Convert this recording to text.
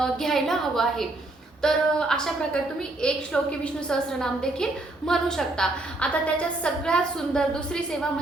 घ्यायला हवं आहे. तर अशा प्रकारे तुम्ही एक श्लोकी विष्णू सहस्रनाम देखील म्हणू शकता. आता त्याच्या सगळ्यात सुंदर दुसरी सेवा.